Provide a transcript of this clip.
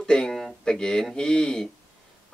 Teng ka gen hi.